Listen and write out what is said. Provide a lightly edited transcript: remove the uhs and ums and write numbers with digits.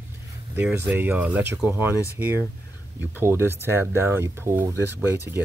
There's a electrical harness here. You pull this tab down, you pull this way to get